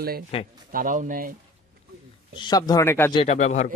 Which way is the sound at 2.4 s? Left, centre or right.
Centre.